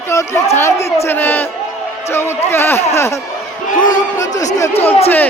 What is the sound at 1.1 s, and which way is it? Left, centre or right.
A man's voice, left.